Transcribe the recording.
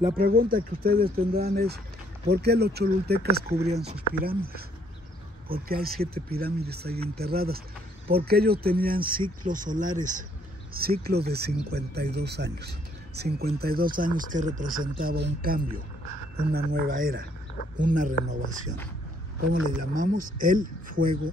La pregunta que ustedes tendrán es, ¿por qué los cholultecas cubrían sus pirámides? ¿Por qué hay 7 pirámides ahí enterradas? Porque ellos tenían ciclos solares, ciclos de 52 años. 52 años que representaba un cambio, una nueva era, una renovación. ¿Cómo le llamamos? El fuego.